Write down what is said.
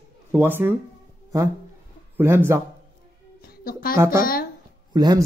الوصل، ها، والهمزة القطع، والهمزة.